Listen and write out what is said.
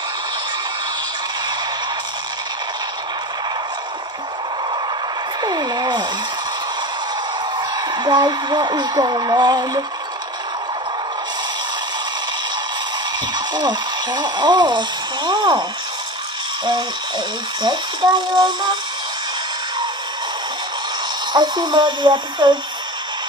What's going on? Guys, what is going on? Oh, oh, fuck. Is this the guy you're on? I see more of the episodes.